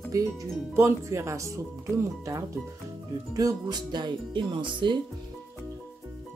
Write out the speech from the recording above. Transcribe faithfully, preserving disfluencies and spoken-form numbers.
D'une bonne cuillère à soupe de moutarde, de deux gousses d'ail émincées.